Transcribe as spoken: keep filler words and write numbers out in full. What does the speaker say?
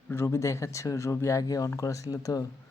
রবি দেখাচ্ছে, রবি আগে অন করা ছিল তো।